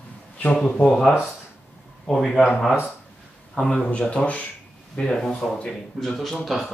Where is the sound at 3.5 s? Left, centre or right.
Centre.